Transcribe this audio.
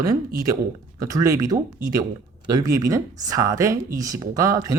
2대 5, 그러니까 둘레의 비도 2대 5, 넓이의 비는 4대 25가 되는.